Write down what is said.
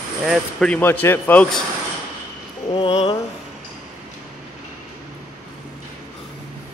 That's pretty much it, folks. One.